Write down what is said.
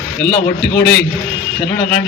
ಎಲ್ಲ ಒಟ್ಟುಗೂಡಿ ಕನ್ನಡ ನಾಡಿನ.